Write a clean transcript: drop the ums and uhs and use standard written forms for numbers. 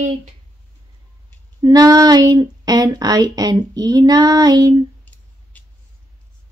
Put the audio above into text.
8, 9, NINE 9.